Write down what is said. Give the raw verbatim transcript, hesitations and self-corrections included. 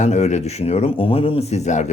Ben öyle düşünüyorum. Umarım sizler de.